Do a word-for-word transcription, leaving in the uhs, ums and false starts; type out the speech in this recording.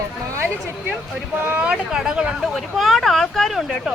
നാല് ചുറ്റും ഒരുപാട് കടകളുണ്ട്, ഒരുപാട് ആൾക്കാരും ഉണ്ട് കേട്ടോ.